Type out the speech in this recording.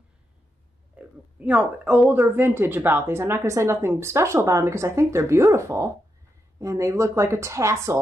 you know, old or vintage about these. I'm not going to say nothing special about them because I think they're beautiful and they look like a tassel.